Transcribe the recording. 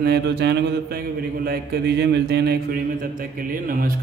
नए तो चैनल को सब्सक्राइब, वीडियो को लाइक कर दीजिए। मिलते हैं नेक्स्ट वीडियो में, तब तक के लिए नमस्कार।